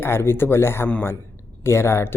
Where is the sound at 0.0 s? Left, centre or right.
Left.